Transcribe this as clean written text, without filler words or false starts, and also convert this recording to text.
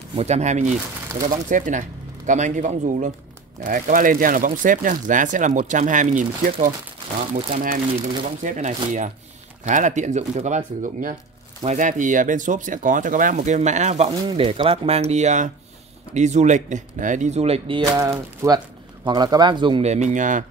120.000 cho cái võng xếp như này. Cầm anh cái võng dù luôn. Đấy, các bác lên cho em là võng xếp nhá, giá sẽ là 120.000 một chiếc thôi. Đó, 120.000 trong cái võng xếp như này thì khá là tiện dụng cho các bác sử dụng nhá. Ngoài ra thì bên shop sẽ có cho các bác một cái mã võng để các bác mang đi du lịch này. Đấy, đi du lịch, đi phượt, hoặc là các bác dùng để mình.